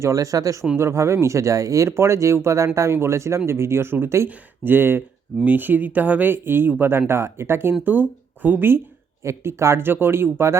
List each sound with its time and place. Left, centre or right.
0.0 s speech: right
0.8 s speech: right